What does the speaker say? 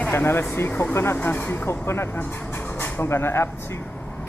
Kana la sea coconut ha, sea coconut ha. Tong kana ap sea.